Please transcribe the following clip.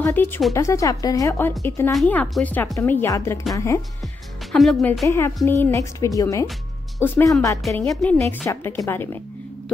बहुत ही छोटा सा चैप्टर है और इतना ही आपको इस चैप्टर में याद रखना है। हम लोग मिलते हैं अपनी नेक्स्ट वीडियो में, उसमें हम बात करेंगे अपने नेक्स्ट चैप्टर के बारे में। तो।